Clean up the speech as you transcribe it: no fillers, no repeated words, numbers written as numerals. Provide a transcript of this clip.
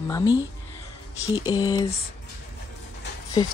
Mummy. He is